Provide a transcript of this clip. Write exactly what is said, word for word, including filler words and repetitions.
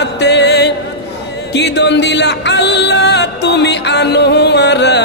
কি দন দিলা আল্লাহ তুমি আনোয়ারা।